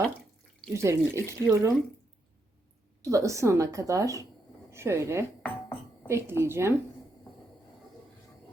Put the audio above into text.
Üzerine ekliyorum. Su da ısınana kadar şöyle bekleyeceğim.